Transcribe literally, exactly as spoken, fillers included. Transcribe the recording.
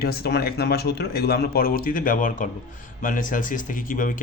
এটা হচ্ছে তোমার এক নম্বর সূত্র। এগুলো আমরা পরবর্তীতে ব্যবহার করব, মানে সেলসিয়াস থেকে কীভাবে।